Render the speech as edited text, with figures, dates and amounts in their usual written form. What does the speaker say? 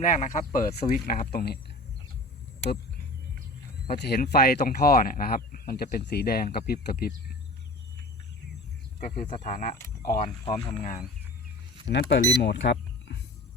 แรกนะครับ เปิดสวิตช์นะครับตรงนี้ ปึ๊บ เราจะเห็นไฟตรงท่อเนี่ยนะครับ มันจะเป็นสีแดงกระพริบกระพริบ ก็คือสถานะ on พร้อมทำงาน จากนั้นเปิดรีโมทครับ